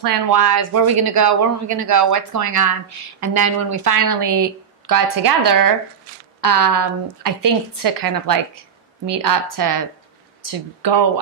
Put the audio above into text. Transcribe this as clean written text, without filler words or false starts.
Plan was, where are we going to go, where are we going to go, what's going on? And then when we finally got together, I think to kind of like meet up to go.